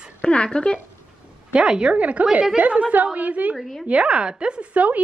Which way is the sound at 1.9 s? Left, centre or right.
Right.